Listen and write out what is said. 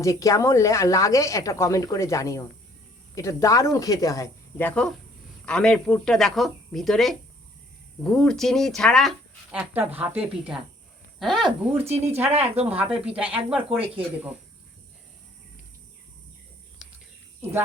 যে কেমন লাগে একটা কমেন্ট করে জানিও। এটা দারুণ খেতে হয়। দেখো আমের পুরটা দেখো ভিতরে, গুড় চিনি ছাড়া একটা ভাপে পিঠা। হ্যাঁ, গুড় চিনি ছাড়া একদম ভাপে পিঠা, একবার করে খেয়ে দেখো।